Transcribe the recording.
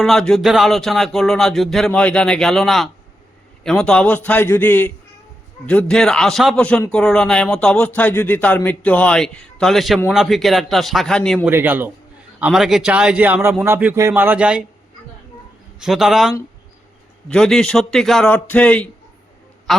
না, যুদ্ধের আলোচনা করলো না, যুদ্ধের ময়দানে গেল না, এমতো অবস্থায় যদি যুদ্ধের আশা পোষণ করলো না, এমতো অবস্থায় যদি তার মৃত্যু হয়, তাহলে সে মুনাফিকের একটা শাখা নিয়ে মরে গেল। আমরা কি চাই যে আমরা মুনাফিক হয়ে মারা যাই? সুতরাং যদি সত্যিকার অর্থেই।